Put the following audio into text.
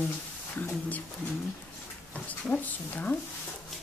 Вот сюда.